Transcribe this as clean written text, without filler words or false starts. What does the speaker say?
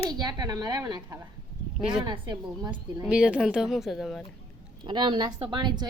ગયા અટાણામાં રાવણા ખાવા. રાવણા છે બહુ મસ્તી. બીજો ધંધો શું છે તમારે? રામ નાસ્તો પાણી જ.